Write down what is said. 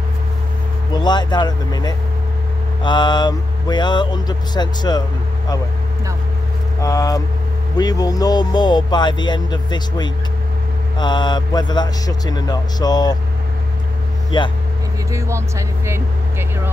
We're like that at the minute. We aren't 100% certain, are we? No. We will know more by the end of this week, whether that's shutting or not. So, yeah. If you do want anything, get your own.